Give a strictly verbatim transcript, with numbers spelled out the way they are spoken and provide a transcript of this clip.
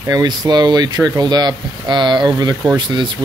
And we slowly trickled up uh, over the course of this week.